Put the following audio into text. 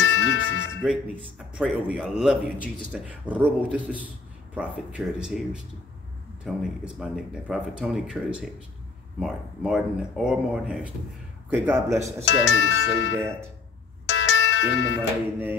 Nieces, great nieces. I pray over you. I love you in Jesus' name. Robo, this is Prophet Curtis Hairston. Tony is my nickname. Prophet Tony Curtis Hairston. Martin or Martin Hairston. Okay, God bless. I just got to say that in the mighty name.